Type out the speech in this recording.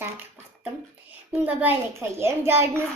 Kapattım. Bunu da böyle koyuyorum. Gördüğünüz